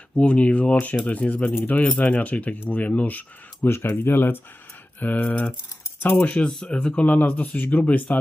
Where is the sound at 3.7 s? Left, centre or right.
Left.